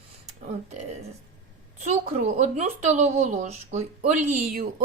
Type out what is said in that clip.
От, цукру 1 столову ложку, олію.